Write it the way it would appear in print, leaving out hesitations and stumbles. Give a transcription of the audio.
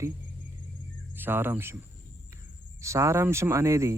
సారాంశం. సారాంశం అనేది.